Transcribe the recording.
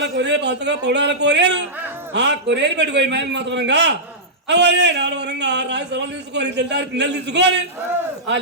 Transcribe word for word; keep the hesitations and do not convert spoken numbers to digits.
కొరేరు పాతగా పౌడాల కోరేరు. ఆ కొరేరు పెట్టుకోయి మేము మాత్రంగా అవన్నీ నాలుగు వరంగా రాయి సొరలు తీసుకొని తెల్లారి పిల్లలు తీసుకొని. ఆ.